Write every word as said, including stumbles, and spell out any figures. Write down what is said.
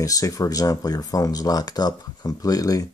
Say for example your phone's locked up completely.